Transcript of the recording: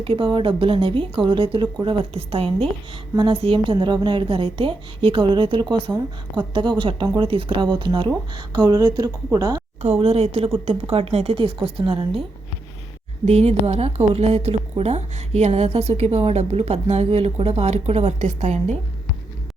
సుఖీభవ డబ్బులు అనేవి కౌలు రైతులకు కూడా వర్తిస్తాయండి. మన సీఎం చంద్రబాబు నాయుడు గారు అయితే ఈ కౌలు రైతుల కోసం కొత్తగా ఒక చట్టం కూడా తీసుకురాబోతున్నారు. కౌలు రైతులకు కూడా కౌలు రైతుల గుర్తింపు కార్డును అయితే తీసుకొస్తున్నారండి. దీని ద్వారా కౌలు రైతులకు కూడా ఈ అన్నదాత సుఖీభవ డబ్బులు 14,000 కూడా వారికి కూడా వర్తిస్తాయండి.